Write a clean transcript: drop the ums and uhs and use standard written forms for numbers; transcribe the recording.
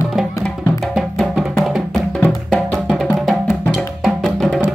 (no speech)